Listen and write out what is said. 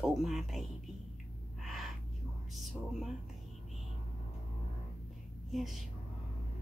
Oh, my baby. You are so my baby. Yes, you are.